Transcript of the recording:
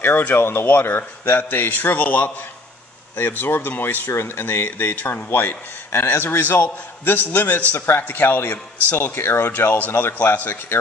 aerogel in the water that they shrivel up, they absorb the moisture, and they turn white. And as a result, this limits the practicality of silica aerogels and other classic